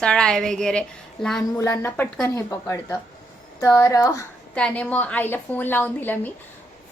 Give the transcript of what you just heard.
आहे वगैरे, लहान मुलांना पटकन हे पकडतं. तर त्याने मग आईला फोन लावून दिला मी.